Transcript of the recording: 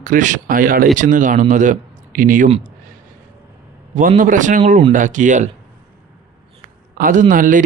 കൃഷ് അയാളെ ചെന്ന് കാണുന്നത്. ഇനിയും വന്ന് പ്രശ്നങ്ങൾ ഉണ്ടാക്കിയാൽ അത് നല്ല